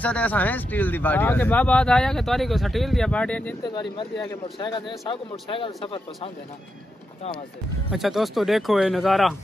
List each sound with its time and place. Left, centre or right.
0.0 s speech: centre
7.9 s speech: centre